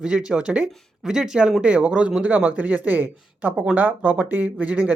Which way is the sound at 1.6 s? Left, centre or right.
Right.